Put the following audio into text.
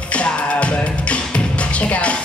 Fab. Check out.